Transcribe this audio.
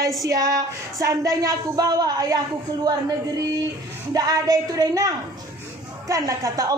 Malaysia, seandainya aku bawa ayahku ke luar negeri, ndak ada itu deh nang. Karena kata